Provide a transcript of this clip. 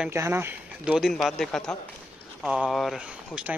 क्या है ना, 2 दिन बाद देखा था और उस टाइम।